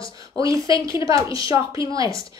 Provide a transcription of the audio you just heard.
Or you're thinking about your shopping list.